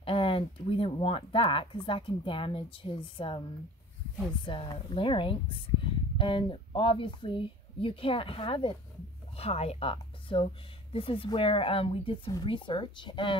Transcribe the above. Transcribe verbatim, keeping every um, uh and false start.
And we didn't want that because that can damage his, um, his uh, larynx. And obviously you can't have it high up. So this is where um, we did some research and